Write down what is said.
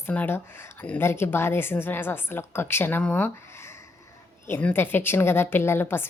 అందరికీ బాధ వేసింది ఫ్రెండ్స్ అసలు ఒక్క క్షణము. ఎంత ఎఫెక్షన్ కదా పిల్లలు పసి.